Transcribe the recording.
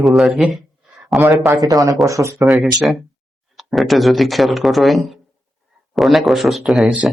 আর কি। আমার এই পাখিটা অনেক অসুস্থ হয়ে গেছে, এটা যদি খেয়াল করো, অনেক অসুস্থ হয়ে গেছে।